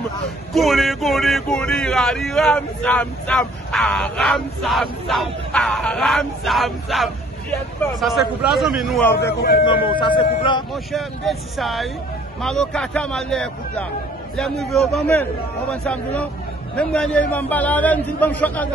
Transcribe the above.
Gouli gouli gouli rali ram sam sam aram sam sam aram sam sam. Sa se koup la zanmi nou avèk yon koup nan men w. Sa se koup la. Monchè, m te di sa wi. M al Okata, m al dèyè koup la. Lè m rive yo ban mwen l. Ou konprann sa m di w lan? Men m wè Neymar, m pale avè l, m di l ban m chòt la.